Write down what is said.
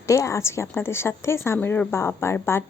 আজকে আপনাদের সাথে সামিরুর বাবার বার্থডে।